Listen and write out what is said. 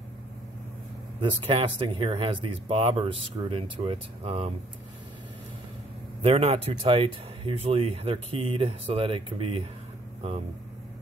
This casting here has these bobbers screwed into it. They're not too tight. Usually they're keyed so that it can be